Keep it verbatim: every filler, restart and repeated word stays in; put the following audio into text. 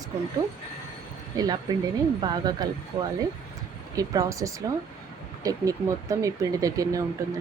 చేసుకుంటూ ఇలా పిండిని బాగా కలుపుకోవాలి. ఈ ప్రాసెస్లో టెక్నిక్ మొత్తం ఈ పిండి దగ్గరనే ఉంటుంది.